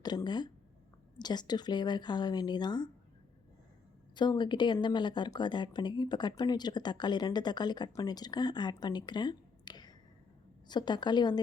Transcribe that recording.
கொடுத்துருங்க. ஜஸ்ட்டு ஃப்ளேவருக்காக வேண்டி தான். ஸோ உங்கள்கிட்ட எந்த மிளகா இருக்கோ அதை ஆட் பண்ணிக்கோங்க. இப்போ கட் பண்ணி வச்சுருக்க தக்காளி, 2 தக்காளி கட் பண்ணி வச்சுருக்கேன், ஆட் பண்ணிக்கிறேன். ஸோ தக்காளி வந்து